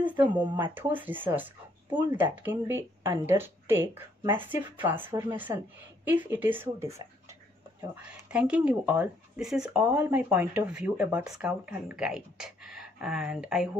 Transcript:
Is the Mathos resource pool that can be undertake massive transformation if it is so desired. So, thanking you all. This is all my point of view about Scout and Guide, and I hope.